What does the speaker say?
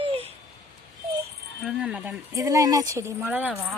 முருங்கை மரம். இதெல்லாம் என்ன செடி? மிளகாவா?